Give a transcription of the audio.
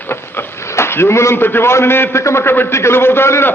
యమునంతటి వానిని తికమక పెట్టి గెలువజాలిన.